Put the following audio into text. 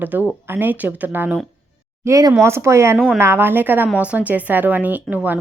అనే చెబుతున్నాను. నేను మోసపోయాను, నా వాళ్ళే కదా మోసం చేశారు అని నువ్వు.